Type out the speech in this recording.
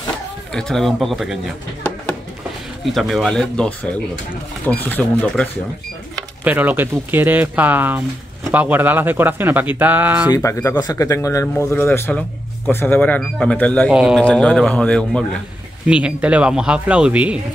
Esta la veo un poco pequeña. Y también vale 12 euros, con su segundo precio, ¿eh? Pero lo que tú quieres para guardar las decoraciones, para quitar... Sí, para quitar cosas que tengo en el módulo del salón, cosas de verano, para meterla ahí y meterlo debajo de un mueble. Mi gente, le vamos a aplaudir.